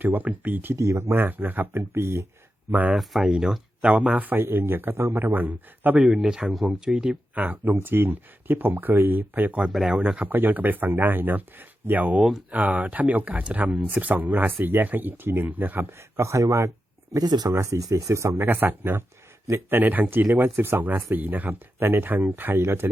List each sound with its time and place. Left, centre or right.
0.0 s speech: right
0.8 s speech: right
2.9 s speech: centre
3.8 s speech: centre
6.0 s speech: centre; by 9.6 s right
9.6 s speech: centre
9.9 s speech: centre; by 17.2 s right
17.2 s speech: right
17.5 s speech: right
18.4 s speech: right